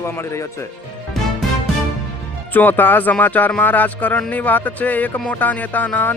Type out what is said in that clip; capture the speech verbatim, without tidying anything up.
જોવા મળી રહ્યો છે. ચોથા સમાચારમાં રાજકારણની વાત છે. એક મોટા નેતાના.